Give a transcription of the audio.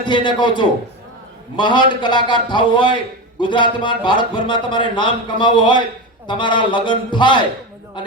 એને કહું છું, મહાન કલાકાર થવું હોય ગુજરાતમાં, ભારતભરમાં તમારે નામ કમાવવું હોય, તમારા લગ્ન થાય. અને